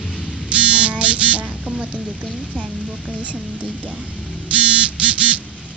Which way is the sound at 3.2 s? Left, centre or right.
Right.